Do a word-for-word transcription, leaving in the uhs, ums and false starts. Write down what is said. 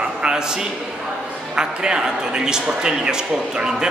A S I ha creato degli sportelli di ascolto all'interno.